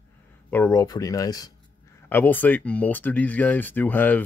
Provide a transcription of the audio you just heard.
But overall, pretty nice. I will say most of these guys do have